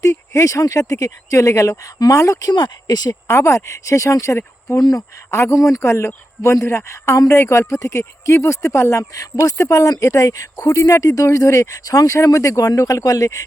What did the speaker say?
সেই সংসার থেকে চলে গেল। মা লক্ষ্মী মা এসে আবার সে সংসারে পূর্ণ আগমন করলো। বন্ধুরা, আমরা এই গল্প থেকে কি বুঝতে পারলাম? বুঝতে পারলাম এটাই, খুঁটিনাটি দোষ ধরে সংসারের মধ্যে গণ্ডগোল করলে।